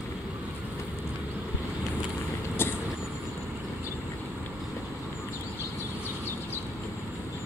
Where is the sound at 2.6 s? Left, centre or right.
Left.